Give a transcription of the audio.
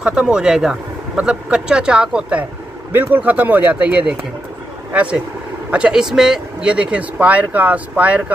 ख़त्म हो जाएगा, मतलब कच्चा चाक होता है बिल्कुल ख़त्म हो जाता है। ये देखें ऐसे। अच्छा, इसमें ये देखें स्पायर का।